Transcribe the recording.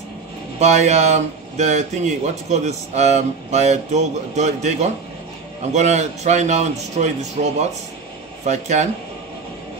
By the thingy, what you call this? By a Dagon. I'm gonna try now and destroy these robots if I can.